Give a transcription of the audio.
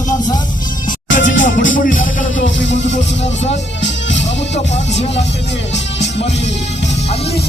Sir, చిన్న పొడి పొడి నడకలతో మీ ముందుకు వస్తున్నారు సార్. ప్రభుత్వ పాఠశాల అంటేనే మరి అన్ని.